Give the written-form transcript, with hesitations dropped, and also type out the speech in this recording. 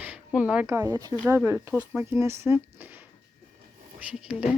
Bunlar gayet güzel, böyle tost makinesi bu şekilde.